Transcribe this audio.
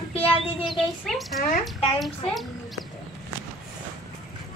पिया दीजिएगा इसे। हाँ। टाइम से।